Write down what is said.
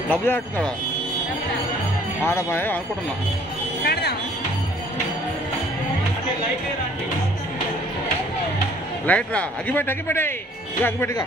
డబ్బులు ఆడుతున్నాడా? ఆడమాయ అనుకుంటున్నా. లైట్ రా, అగ్గిపెట్టి అగ్గిపెట్టి అగ్గిపెట్టిగా.